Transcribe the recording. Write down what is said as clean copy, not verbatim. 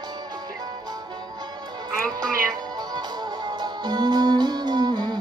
S'il te plaît. Mulțumesc.